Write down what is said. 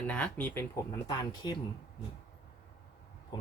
นะ มีเป็นผมน้ำตาลเข้มนี่ ผม